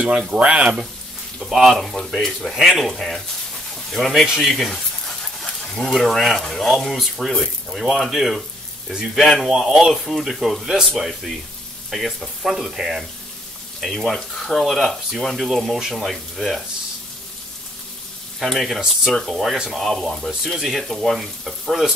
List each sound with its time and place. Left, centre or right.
0.3 s speech: right
1.4 s speech: centre
3.7 s speech: centre
18.4 s speech: centre